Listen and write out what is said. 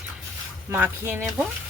মাখিয়ে নেব।